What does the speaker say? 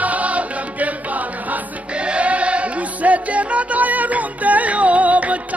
लग्गे भाग हस के। गुस्से च ना दाए रोंदे ओ।